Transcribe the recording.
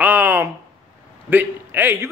Hey, you.